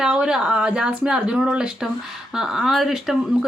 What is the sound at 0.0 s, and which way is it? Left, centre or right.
Speech, centre.